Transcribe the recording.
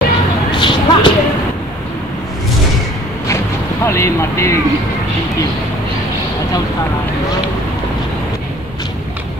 Alé, Martin, lascia stare.